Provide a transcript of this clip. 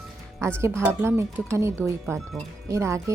আজকে ভাবলাম একটুখানি দই পাতবো। এর আগে।